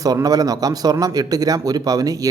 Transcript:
സ്വർണ്ണവില നോക്കാം. സ്വർണം 8 ഗ്രാം ഒരു പവന്.